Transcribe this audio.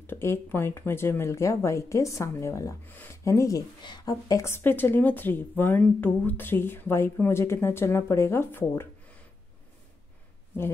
तो एक पॉइंट मुझे मिल गया y के सामने वाला, यानी ये। अब x पे चली मैं 3, 1 2 3, y पे मुझे कितना चलना पड़ेगा 4, यानी।